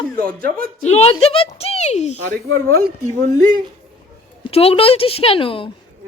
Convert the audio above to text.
লজ্জা পাচ্ছি। লজ্জা পাচ্ছিস? আরেকবার বল কি বললি? চোখ ডলছিস কেন?